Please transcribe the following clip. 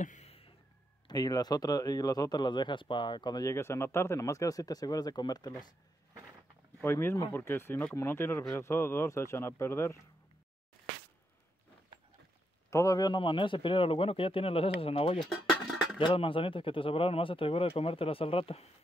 Y las otras las dejas para cuando llegues en la tarde. Nomás que así te aseguras de comértelas hoy mismo, porque si no, como no tiene refrigerador, se echan a perder. Todavía no amanece, pero lo bueno que ya tienen las esas en la olla. Ya las manzanitas que te sobraron, más te asegura de comértelas al rato.